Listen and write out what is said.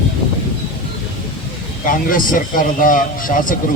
ಕಾಂಗ್ರೆಸ್ ಸರ್ಕಾರದ ಶಾಸಕರು.